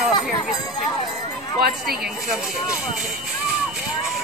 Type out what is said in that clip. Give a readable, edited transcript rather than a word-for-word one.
Up here and get some pictures. Watch Deegan, because I'm gonna get.